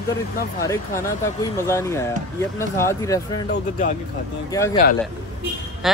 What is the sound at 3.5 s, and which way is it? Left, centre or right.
Speech, left.